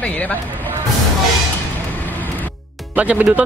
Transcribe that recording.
อย่างนี้ได้ปะ เราจะไปดูต้น